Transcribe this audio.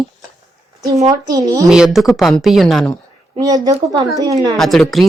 తిమోతిని మీ యొద్దకు పంపియున్నాను. మీ యొద్దకు పంపి ఉన్నాను. అతడు.